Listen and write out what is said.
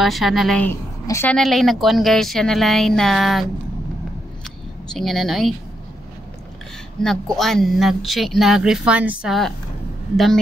Siya nalay nagkuan, guys, siya nalay nag sige na ay nagkuan, nag-refund sa damit.